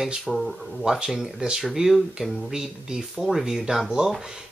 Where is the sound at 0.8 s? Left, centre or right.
Centre.